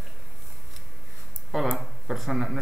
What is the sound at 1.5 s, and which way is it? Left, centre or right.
A man's voice, centre.